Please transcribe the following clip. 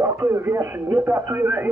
O którym wiesz, nie pracuje.